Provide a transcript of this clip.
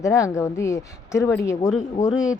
அங்கே வந்து திருவடியை ஒரு ஒரு.